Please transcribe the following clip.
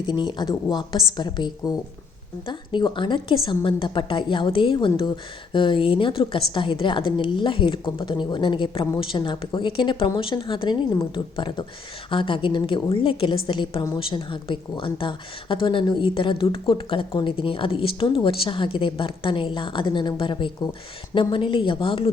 ಅದು ವಾಪಸ್ ಬರಬೇಕು ಅಂತ ನೀವು ಹಣಕ್ಕೆ ಸಂಬಂಧಪಟ್ಟ ಯಾವುದೇ ಒಂದು ಏನಾದರೂ ಕಷ್ಟ ಇದ್ದರೆ ಅದನ್ನೆಲ್ಲ ಹೇಳ್ಕೊಬೋದು ನೀವು. ನನಗೆ ಪ್ರಮೋಷನ್ ಆಗಬೇಕು, ಏಕೆಂದರೆ ಪ್ರಮೋಷನ್ ಆದ್ರೇ ನಿಮಗೆ ದುಡ್ಡು ಬರೋದು. ಹಾಗಾಗಿ ನನಗೆ ಒಳ್ಳೆ ಕೆಲಸದಲ್ಲಿ ಪ್ರಮೋಷನ್ ಆಗಬೇಕು ಅಂತ, ಅಥವಾ ನಾನು ಈ ಥರ ದುಡ್ಡು ಕೊಟ್ಟು ಕಳ್ಕೊಂಡಿದ್ದೀನಿ, ಅದು ಎಷ್ಟೊಂದು ವರ್ಷ ಆಗಿದೆ ಬರ್ತಾನೆ ಇಲ್ಲ, ಅದು ನನಗೆ ಬರಬೇಕು. ನಮ್ಮ ಮನೇಲಿ ಯಾವಾಗಲೂ.